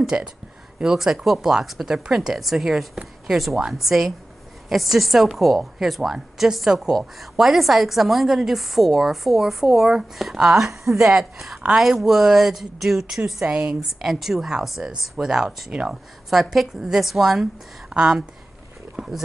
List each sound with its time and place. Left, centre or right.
0.0 s a woman's voice: centre
13.5 s a woman's voice: right
13.7 s a woman's voice: centre